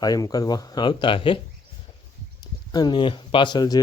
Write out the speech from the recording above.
કાયમ કરવા આવતા છે. અને પાછળ જે.